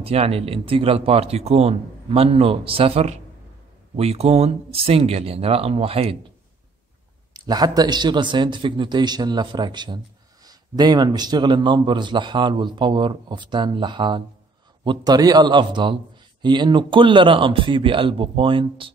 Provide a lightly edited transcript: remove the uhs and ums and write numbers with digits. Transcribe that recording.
يعني ال integral part يكون منه صفر ويكون single، يعني رقم وحيد. لحتى اشتغل scientific notation ل fraction، دايما بشتغل ال numbers لحال وال power of 10 لحال، والطريقة الأفضل هي انه كل رقم فيه بقلبه point.